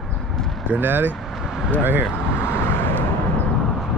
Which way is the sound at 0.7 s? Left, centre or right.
Right.